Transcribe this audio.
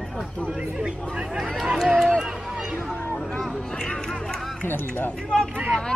അല്ല.